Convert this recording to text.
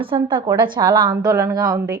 మనసంతా కూడా చాలా ఆందోళనగా ఉంది.